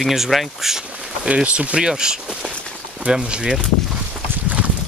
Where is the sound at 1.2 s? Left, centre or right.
Right.